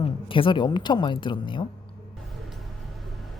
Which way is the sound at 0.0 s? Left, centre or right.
Centre.